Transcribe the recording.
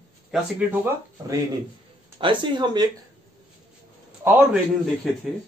क्या सिक्रेट होगा? रेनिन। ऐसे ही हम एक और रेनिन देखे थे।